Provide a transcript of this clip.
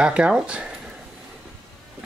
Back out.